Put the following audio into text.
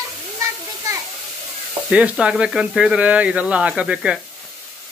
Taste ಆಗ್ಬೇಕಂತ ಹೇಳಿದ್ರೆ ಇದೆಲ್ಲ ಹಾಕಬೇಕ.